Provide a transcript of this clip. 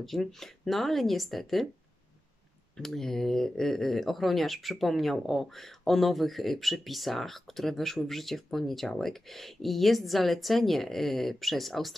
No ale niestety ochroniarz przypomniał o nowych przepisach, które weszły w życie w poniedziałek i jest zalecenie przez